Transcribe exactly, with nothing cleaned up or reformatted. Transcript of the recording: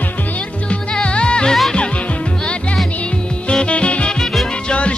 ብርቱ ነው ወደኔ። ምንጃል።